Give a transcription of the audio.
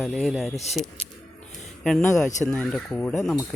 കലയിൽ അരച്ച് എണ്ണ കാച്ചുന്നതിന്റെ കൂടെ നമുക്ക്.